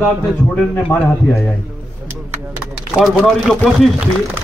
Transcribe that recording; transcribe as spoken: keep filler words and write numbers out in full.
ने छोड़ने मारे हाथी आया है। और वनोरी जो कोशिश थी।